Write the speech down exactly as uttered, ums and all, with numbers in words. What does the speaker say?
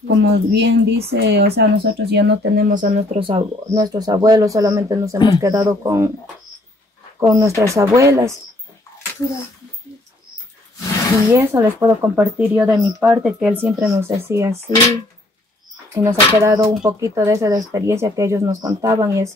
Como bien dice, o sea, nosotros ya no tenemos a nuestros, nuestros abuelos, solamente nos hemos quedado con, con nuestras abuelas. Y eso les puedo compartir yo de mi parte, que él siempre nos decía así. Y nos ha quedado un poquito de esa experiencia que ellos nos contaban y así.